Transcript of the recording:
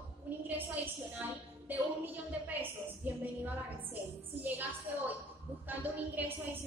Un ingreso adicional de 1 millón de pesos, bienvenido a la Gacel. Si llegaste hoy buscando un ingreso adicional